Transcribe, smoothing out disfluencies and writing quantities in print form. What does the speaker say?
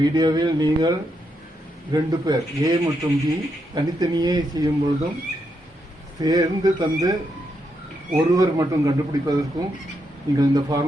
வீடியோவில் நீங்கள் ரெண்டு பேர் ஏ மற்றும் பி தனித்தனியே செய்யும் பொழுதும் சேர்ந்து தந்து ஒருவர் மட்டும் கண்டுபிடிப்பதற்கும் நீங்கள் இந்த.